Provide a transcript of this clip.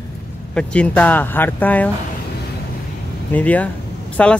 Pecinta hardtail, ini dia salah.